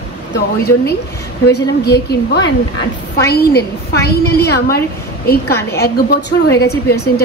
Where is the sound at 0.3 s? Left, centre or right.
Left.